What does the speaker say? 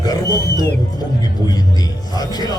గర్వంతో ఉప్పొంగిపోయింది. అఖిల.